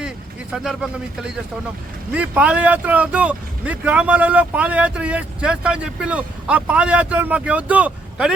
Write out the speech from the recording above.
ఈ సందర్భంగా మీకు తెలియజేస్తూ ఉన్నాం. మీ పాదయాత్ర వద్దు, మీ గ్రామాలలో పాదయాత్ర చేస్తా అని చెప్పి ఆ పాదయాత్రలు మాకు వద్దు. కానీ.